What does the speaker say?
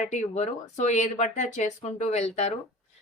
ఇవ్వరు. సో ఏది పడితే అది చేసుకుంటూ వెళ్తారు.